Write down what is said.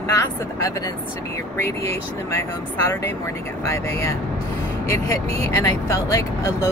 Massive evidence to me, radiation in my home Saturday morning at 5 a.m. It hit me and I felt like a low